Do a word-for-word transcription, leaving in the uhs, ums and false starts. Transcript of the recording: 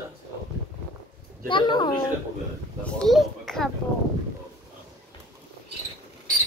কেন? খাবো।